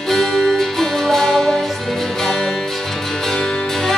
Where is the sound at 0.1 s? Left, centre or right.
Centre.